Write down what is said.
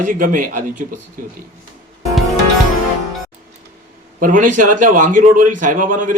गमे आदींची उपस्थिती होती. परभणी शहरातल्या वांगी रोडवरील साईबाबा नगर.